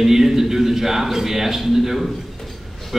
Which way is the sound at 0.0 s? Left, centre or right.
Centre.